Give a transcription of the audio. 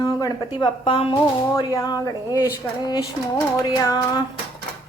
Ganpati Bappa Morya, Ganesh Ganesh Morya.